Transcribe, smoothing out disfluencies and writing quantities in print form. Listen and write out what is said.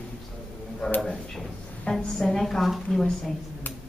Statele Unite ale Americii. And Seneca, USA.